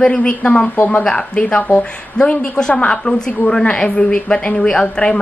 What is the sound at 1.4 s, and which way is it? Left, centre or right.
A woman's voice, left.